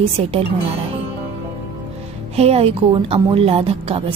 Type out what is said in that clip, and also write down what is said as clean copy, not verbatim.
Settle होणार आहे. हे ऐकून अमोलला धक्का बसला.